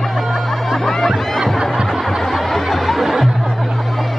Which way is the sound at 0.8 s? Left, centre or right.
Centre.